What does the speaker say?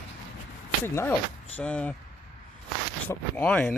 Big nail. It's not iron.